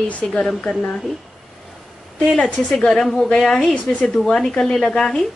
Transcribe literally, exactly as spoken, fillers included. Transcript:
इसे गरम करना है। तेल अच्छे से गरम हो गया है, इसमें से धुआं निकलने लगा है।